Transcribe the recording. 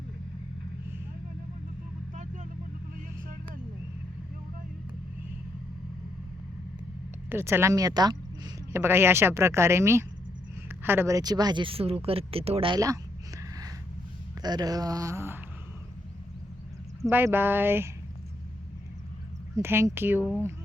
तर चला, मी आता हे बघा, हे अशा प्रकारे मी हरभऱ्याची भाजी सुरू करते तोडायला. तर bye bye, thank you.